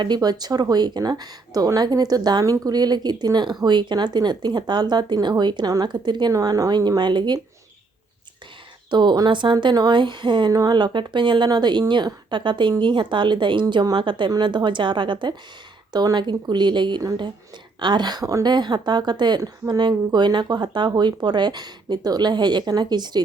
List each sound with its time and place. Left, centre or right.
0.0 s a woman's voice: right
6.3 s speech: right
8.9 s a woman's voice: right
10.5 s a woman's voice: right
15.9 s a woman's voice: right
18.5 s a woman's voice: right